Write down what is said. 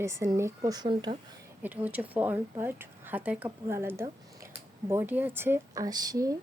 ড্রেসের নেক পোর্শনটা, এটা হচ্ছে ফ্রন্ট পার্ট, হাতের কাপড় আলাদা। বডি আছে 80।